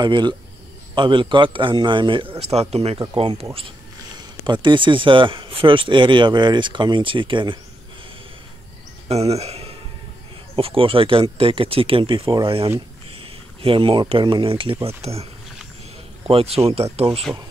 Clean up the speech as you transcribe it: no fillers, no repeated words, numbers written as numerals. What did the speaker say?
I will cut and I may start to make a compost. But this is a first area where is coming chicken, and of course I can take a chicken before I am here more permanently, but quite soon that also.